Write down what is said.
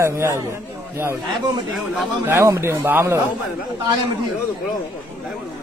မရဘူးမရဘူး လိုင်းပေါ်မတင်ဘူးဘာမှ လိုင်းပေါ်မတင်ဘာမှမလုပ် သားလည်းမထိဘူး။